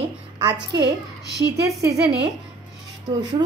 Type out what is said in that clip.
আজকে শীতের সিজনে তো শুরু।